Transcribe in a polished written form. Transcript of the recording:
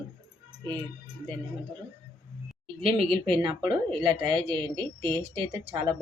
ఈ దాన్ని ఏమంటారు, ఇడ్లీ మిగిలిపోయినప్పుడు ఇలా ట్రై చేయండి. టేస్ట్ అయితే చాలా.